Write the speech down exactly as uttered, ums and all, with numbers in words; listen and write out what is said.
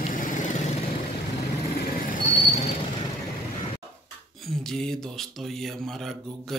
जी दोस्तों, ये हमारा गूगल।